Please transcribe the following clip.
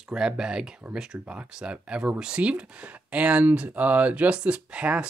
Grab bag or mystery box that I've ever received. And just this past